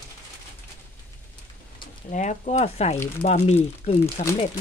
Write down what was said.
แล้วก็ใส่บะหมี่กึ่งสำเร็จ